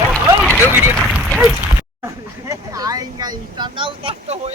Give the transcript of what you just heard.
આ ઇન્સ્ટા ના ઉતારતો હોય.